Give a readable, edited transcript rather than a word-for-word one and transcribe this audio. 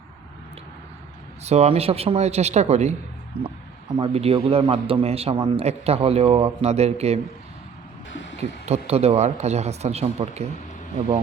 So আমি সবসময় চেষ্টা করি আমার ভিডিওগুলোর মাধ্যমে সামান্য একটা হলেও আপনাদেরকে তথ্য দেওয়ার কাজাখস্তান সম্পর্কে এবং।